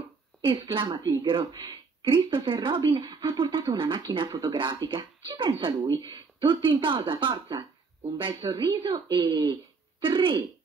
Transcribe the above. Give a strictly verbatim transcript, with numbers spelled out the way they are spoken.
Esclama Tigro. Christopher Robin ha portato una macchina fotografica. Ci pensa lui. Tutti in posa, forza! Un bel sorriso e... Tre,